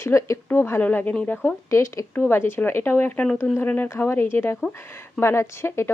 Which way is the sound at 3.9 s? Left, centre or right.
Left.